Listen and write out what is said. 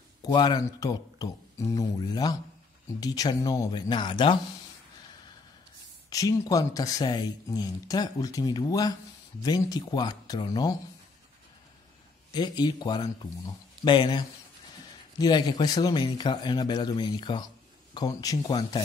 48 nulla, 19 nada, 56 niente, ultimi due, 24 no e il 41. Bene, direi che questa domenica è una bella domenica con 50.